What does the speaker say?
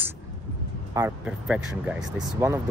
Are perfection, guys. This is one of the